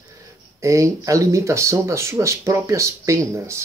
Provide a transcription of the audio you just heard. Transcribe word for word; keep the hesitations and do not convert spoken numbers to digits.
em alimentação das suas próprias penas.